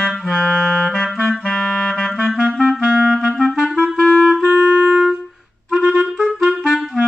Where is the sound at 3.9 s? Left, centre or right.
Centre.